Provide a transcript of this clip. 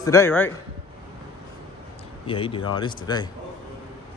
Today, right? Yeah, he did all this today.